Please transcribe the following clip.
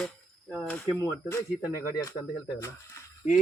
ಕೆಮ್ಮು ಬರ್ತದೆ, ಶೀತ ನೆಗಡಿ ಆಗ್ತದೆ ಅಂತ ಹೇಳ್ತೇವಲ್ಲ.